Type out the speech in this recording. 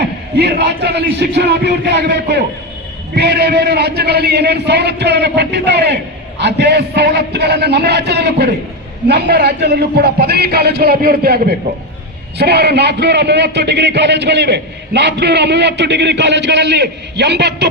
ಈ ರಾಜ್ಯದಲ್ಲಿ ಶಿಕ್ಷಣ ಅಭಿವೃದ್ಧಿ ಆಗಬೇಕು. ಬೇರೆ ಬೇರೆ ರಾಜ್ಯಗಳಲ್ಲಿ ಏನೇನು ಸವಲತ್ತುಗಳನ್ನು ಕೊಟ್ಟಿದ್ದಾರೆ, ಅದೇ ಸವಲತ್ತುಗಳನ್ನು ನಮ್ಮ ರಾಜ್ಯದಲ್ಲೂ ಕೊಡಿ. ನಮ್ಮ ರಾಜ್ಯದಲ್ಲೂ ಕೂಡ ಪದವಿ ಕಾಲೇಜುಗಳ ಅಭಿವೃದ್ಧಿ ಆಗಬೇಕು. ಸುಮಾರು 430 ಡಿಗ್ರಿ ಕಾಲೇಜುಗಳಿವೆ. 430 ಡಿಗ್ರಿ ಕಾಲೇಜುಗಳಲ್ಲಿ 80.